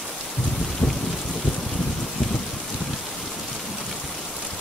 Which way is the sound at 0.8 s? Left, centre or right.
Left.